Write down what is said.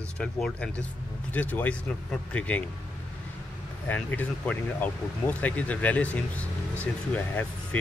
Is 12 volt, and this device is not triggering, and it isn't providing the output. Most likely the relay seems to have